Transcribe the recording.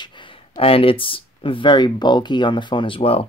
And it's very bulky on the phone as well.